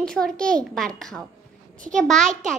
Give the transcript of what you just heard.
छोड़ के एक बार खाओ। ठीक है, बाय।